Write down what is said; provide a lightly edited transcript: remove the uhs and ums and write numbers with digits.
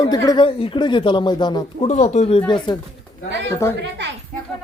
तिकडे काय, इकडे घे त्याला मैदानात. कुठं जातोय बेबी असेल कुठं?